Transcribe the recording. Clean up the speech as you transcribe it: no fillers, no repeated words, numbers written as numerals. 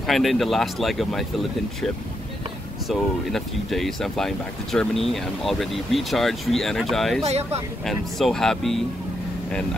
Kinda in the last leg of my Philippine trip. So in a few days, I'm flying back to Germany. I'm already recharged, re-energized, and so happy. And